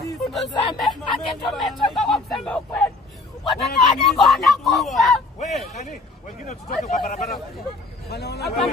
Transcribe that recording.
Utusamehe, haki tumechoka kwa kusema ukweli. Watoto wadogo wanakufa. Wewe nani? Wengine tutoke kwa barabara.